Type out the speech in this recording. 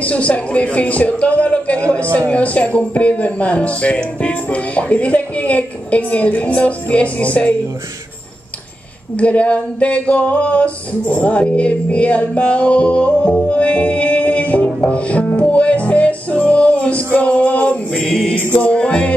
Su sacrificio, todo lo que dijo el Señor se ha cumplido, hermanos. Y dice aquí en el himno 16: grande gozo hay en mi alma hoy, pues Jesús conmigo.